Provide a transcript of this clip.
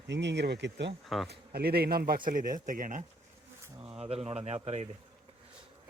ಹಿಂಗೆ ಹಿಂಗಿರ್ಬೇಕಿತ್ತು. ಅಲ್ಲಿದೆ, ಇನ್ನೊಂದು ಬಾಕ್ಸಲ್ಲಿದೆ, ತೆಗಿಯೋಣ. ಅದ್ರಲ್ಲಿ ನೋಡೋಣ ಯಾವ ಥರ ಇದೆ.